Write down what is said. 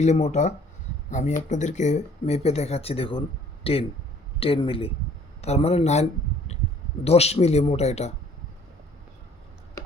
মিলি মোটা। আমি আপনাদেরকে মেপে দেখাচ্ছি, দেখুন 10 মিলি, তার মানে 9 10 মিলি মোটা এটা।